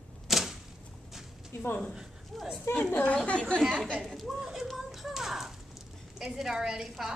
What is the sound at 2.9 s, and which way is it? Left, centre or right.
Speech, left.